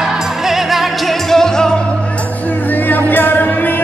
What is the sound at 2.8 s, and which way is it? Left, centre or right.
Music, left.